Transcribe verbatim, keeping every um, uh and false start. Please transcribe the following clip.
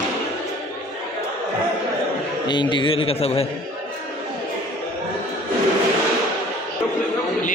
ये इंटीग्रल का सब है।